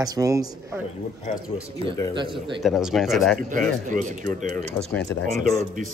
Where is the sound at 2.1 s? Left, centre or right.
Centre.